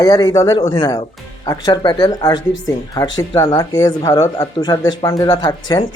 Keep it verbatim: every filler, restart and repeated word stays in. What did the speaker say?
আয়ার এই দলের অধিনায়ক। অক্ষর প্যাটেল, আর্শদীপ সিং, হর্ষিত রানা, কে এস ভরত আর তুষার দেশপান্ডেরা থাকছেন।